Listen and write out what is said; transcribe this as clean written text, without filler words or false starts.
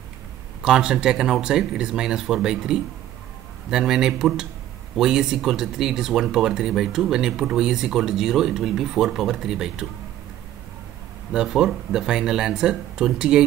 Constant taken outside, it is minus 4 by 3. Then when I put y is equal to 3, it is 1 power 3 by 2. When I put y is equal to 0, it will be 4 power 3 by 2. Therefore, the final answer 28.